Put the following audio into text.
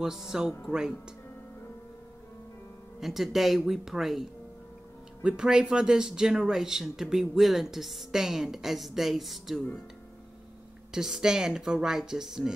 Was so great. And today we pray. We pray for this generation to be willing to stand as they stood, to stand for righteousness.